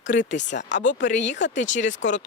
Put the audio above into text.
Закритися або переїхати через